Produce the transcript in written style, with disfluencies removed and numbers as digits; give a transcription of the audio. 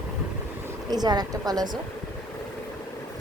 এই যে আর একটা পালাজো।